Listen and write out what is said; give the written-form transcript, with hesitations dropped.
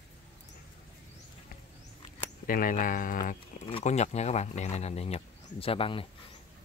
Đèn này là có Nhật nha các bạn, đèn này là đèn Nhật Japan này.